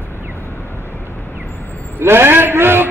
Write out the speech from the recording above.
และ